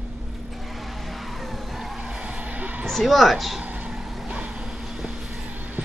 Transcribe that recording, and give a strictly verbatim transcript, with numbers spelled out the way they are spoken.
See, watch.